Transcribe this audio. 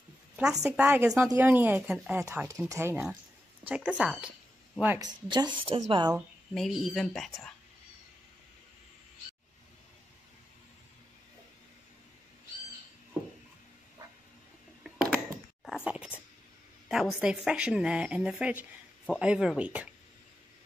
Plastic bag is not the only airtight container. Check this out. Works just as well, maybe even better. Perfect. That will stay fresh in there in the fridge for over a week.